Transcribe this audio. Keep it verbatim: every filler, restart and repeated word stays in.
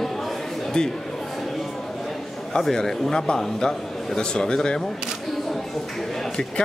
Di avere una banda, che adesso la vedremo, che